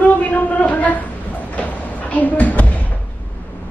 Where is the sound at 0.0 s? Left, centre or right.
Left.